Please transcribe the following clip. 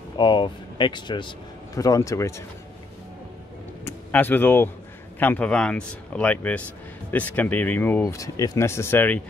of extras put onto it. As with all camper vans like this, this can be removed if necessary.